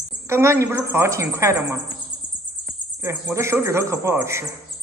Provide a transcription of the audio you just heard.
刚刚你不是跑得挺快的吗？对，我的手指头可不好吃。